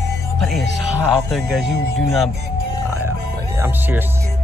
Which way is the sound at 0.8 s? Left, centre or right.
Centre.